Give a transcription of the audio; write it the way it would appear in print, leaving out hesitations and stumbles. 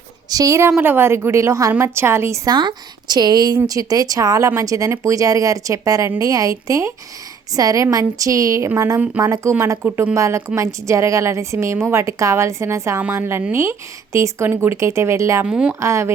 శ్రీరాముల వారి గుడిలో హనుమత్ చాలీసా చేయించితే చాలా మంచిదని పూజారి గారు చెప్పారండి. అయితే సరే, మంచి మనకు మన కుటుంబాలకు మంచి జరగాలనేసి మేము వాటికి కావాల్సిన సామాన్లన్నీ తీసుకొని గుడికైతే వెళ్ళాము.